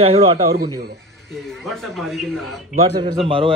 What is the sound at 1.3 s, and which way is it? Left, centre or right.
Speech, centre.